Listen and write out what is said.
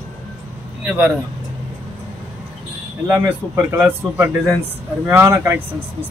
இங்கே பாருங்க, எல்லாமே super colours, super designs, அருமையான கலெக்ஷன்ஸ். மிஸ்.